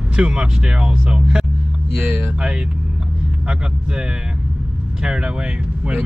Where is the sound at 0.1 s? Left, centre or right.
Centre.